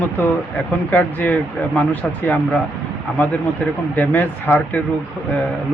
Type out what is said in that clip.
মতো এখনকার যে মানুষ আছি আমরা, আমাদের মতো এরকম ড্যামেজ হার্টের রোগ।